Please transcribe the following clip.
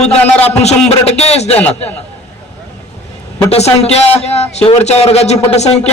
देणार आपण 100% यश देणार. पटसंख्या, शेवटच्या वर्गाची पटसंख्या.